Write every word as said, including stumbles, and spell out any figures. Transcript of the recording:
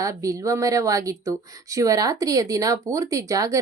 ಬಿಲ್ವಮರವಾಗಿತ್ತು. ಶಿವರಾತ್ರಿಯ ದಿನ ಪೂರ್ತಿ ಜಾಗರಣೆ.